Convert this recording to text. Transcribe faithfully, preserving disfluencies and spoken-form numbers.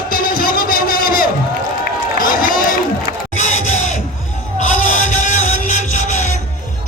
মাধ্যমে স্বাগত জানাবো। এখন। আল্লাহ হান্নান সাহেবের।